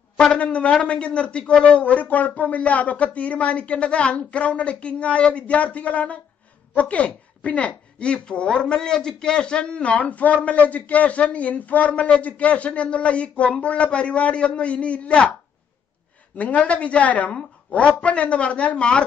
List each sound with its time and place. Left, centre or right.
0.2 s a woman's voice: left
16.3 s a woman's voice: left